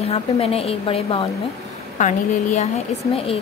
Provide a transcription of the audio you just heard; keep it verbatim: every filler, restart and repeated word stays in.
यहाँ पे मैंने एक बड़े बाउल में पानी ले लिया है। इसमें एक।